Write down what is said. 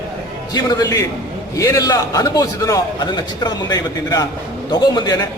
ಜೀವನದಲ್ಲಿ ಏನೆಲ್ಲ ಅನುಭವಿಸಿದನೋ ಅದನ್ನ ಚಿತ್ರದ ಮುಂದೆ ಇವತ್ತಿನ ದಿನ ತಗೊಂಬಂದಿದ್ದಾನೆ.